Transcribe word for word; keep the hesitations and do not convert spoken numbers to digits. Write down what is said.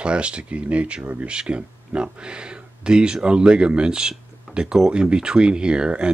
Plasticky nature of your skin. Now, these are ligaments that go in between here, and